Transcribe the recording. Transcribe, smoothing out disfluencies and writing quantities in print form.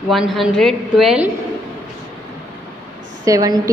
112, 70.